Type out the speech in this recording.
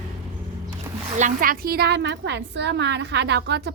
หลังจากที่ได้ไม้แขวนเสื้อมานะคะ ดาวก็จะ